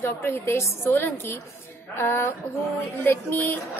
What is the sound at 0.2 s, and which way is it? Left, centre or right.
Speech, left.